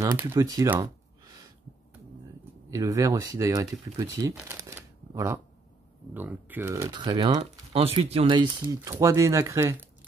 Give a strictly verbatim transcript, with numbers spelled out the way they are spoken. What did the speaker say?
A un plus petit là. Hein. Et le vert aussi d'ailleurs était plus petit. Voilà. Donc euh, très bien. Ensuite, on a ici trois D nacré.